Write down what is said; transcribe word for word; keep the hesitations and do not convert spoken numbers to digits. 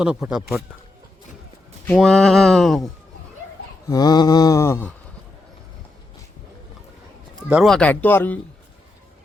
ને ફટાફટ. વાવ, હા, દરવા કાઢ તો આવી.